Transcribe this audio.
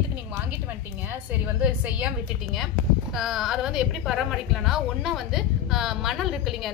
நீங்கள் வாங்கிட்டு வந்துட்டீங்க, சரி வந்து செய்யாம விட்டுட்டீங்க. அதை வந்து எப்படி பராமரிக்கலாம்னா, ஒன்றா வந்து மணல் இருக்கு இல்லைங்க.